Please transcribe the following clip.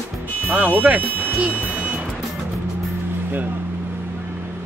हाँ हो गए जी।